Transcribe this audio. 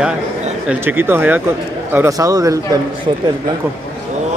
El chiquito allá abrazado del suéter blanco.